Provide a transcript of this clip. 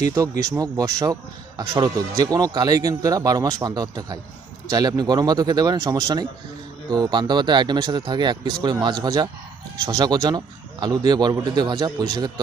শীত হোক, গ্রীষ্ম হোক, বর্ষা হোক আর শরৎ হোক, যে কোনো কালেই কিন্তু এরা 12 মাস পান্তা ভাতটা খায়। চাইলে আপনি গরম ভাতও খেতে পারেন, সমস্যা নেই। তো পান্তা ভাতের আইটেমের সাথে থাকে এক পিস করে মাছ ভাজা, শশা কোচানো, আলু দিয়ে বরবটি দিয়ে ভাজা, পুঁইশাকের।